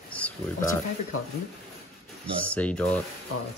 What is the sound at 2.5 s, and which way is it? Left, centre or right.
Speech, centre.